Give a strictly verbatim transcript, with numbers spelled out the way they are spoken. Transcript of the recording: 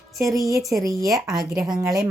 ചെറിയ ചെറിയ ആഗ്രഹങ്ങളെ.